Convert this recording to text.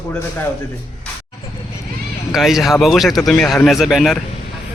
पुढे तर काय होते ते. गाईज, हा बघू शकता तुम्ही हरण्याचा बॅनर.